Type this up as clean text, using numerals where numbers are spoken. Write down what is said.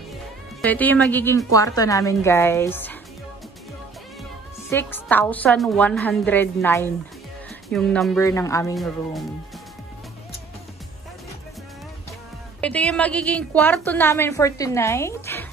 So, ito yung magiging kwarto namin, guys. 6,109 yung number ng aming room. Ito yung magiging kwarto namin for tonight.